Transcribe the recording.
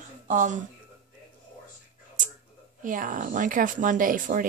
Yeah, Minecraft Monday, 4